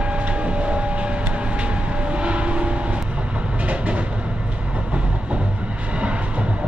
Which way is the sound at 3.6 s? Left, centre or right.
Right.